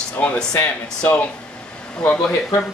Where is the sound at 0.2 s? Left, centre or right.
Left.